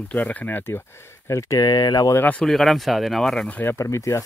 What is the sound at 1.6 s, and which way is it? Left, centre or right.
Speech, left.